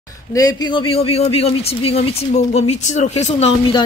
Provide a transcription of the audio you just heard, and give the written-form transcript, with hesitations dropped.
네, 빙어 빙어 빙어 빙어 미친 빙어 미친 빙어 미치도록 계속 나옵니다.